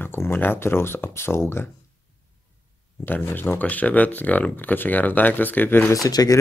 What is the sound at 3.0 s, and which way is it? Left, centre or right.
Speech, left.